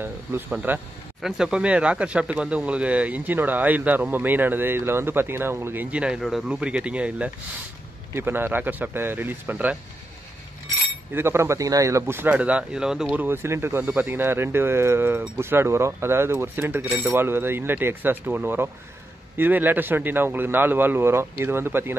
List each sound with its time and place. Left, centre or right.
0.5 s speech: centre
1.2 s speech: centre; by 5.9 s right
5.9 s speech: centre
8.1 s speech: right
11.1 s speech: right
12.4 s speech: centre
13.1 s speech: right